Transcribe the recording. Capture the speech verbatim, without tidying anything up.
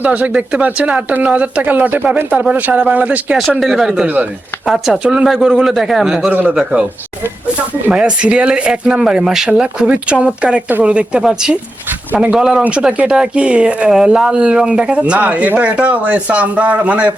দর্শক দেখতে পাচ্ছেন, আটান্ন হাজার টাকা লটে পাবেন, তারপরে সারা Bangladesh cash on delivery. Delivery. আচ্ছা, চলুন ভাই, গরুগুলো দেখাই আমরা। হ্যাঁ, গরুগুলো দেখাও। ভাইয়া, সিরিয়ালের এক নম্বরে মার্শাল্লাহ খুবই চমৎকার একটা গরু দেখতে পাচ্ছি। মানে গলার অংশটা কি এটা কি আহ, লাল রং দেখা যাচ্ছে নাকি? না, এটা এটা ওই চামড়ার মানে।